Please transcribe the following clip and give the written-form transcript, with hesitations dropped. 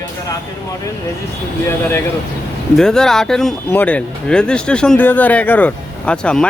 2008-এর model, registration 2011। 2008-এর model, registration 2011-র। আচ্ছা।